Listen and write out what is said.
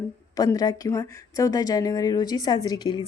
15 किंवा 14 जानेवारी रोजी साजरी केली.